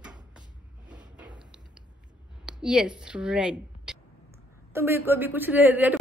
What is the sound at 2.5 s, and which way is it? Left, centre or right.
Speech, centre.